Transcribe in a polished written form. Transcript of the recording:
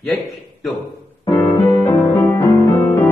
1 2.